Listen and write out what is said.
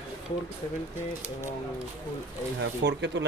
4K, 7K এবং ফুল। হ্যাঁ, 4K তো।